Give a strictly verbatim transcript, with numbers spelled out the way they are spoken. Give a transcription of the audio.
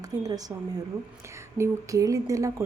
ರಾಘವೇಂದ್ರ ಸ್ವಾಮಿಯವರು ನೀವು ಕೇಳಿದ್ದೆಲ್ಲ.